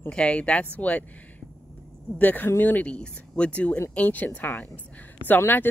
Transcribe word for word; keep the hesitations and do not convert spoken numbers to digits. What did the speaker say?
Okay, that's what the communities would do in ancient times. So I'm not just